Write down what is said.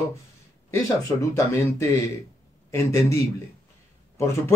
Es absolutamente entendible. Por supuesto.